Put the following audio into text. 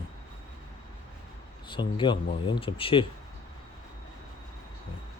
선경 뭐 0.7.